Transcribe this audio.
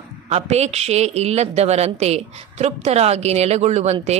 ಅಪೇಕ್ಷೆ ಇಲ್ಲದವರಂತೆ ತೃಪ್ತರಾಗಿ ನೆಲೆಗೊಳ್ಳುವಂತೆ.